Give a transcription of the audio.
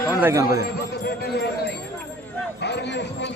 Sound తగ్గాను కొద్దిగా.